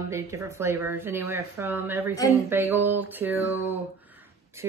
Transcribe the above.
They have different flavors, anywhere from everything bagel to.